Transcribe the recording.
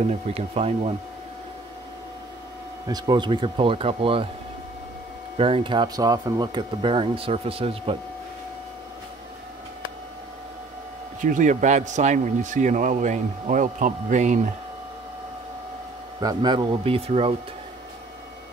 If we can find one. I suppose we could pull a couple of bearing caps off and look at the bearing surfaces, but it's usually a bad sign when you see an oil vein, oil pump vane. That metal will be throughout.